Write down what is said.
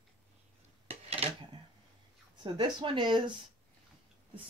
Okay. So this one is the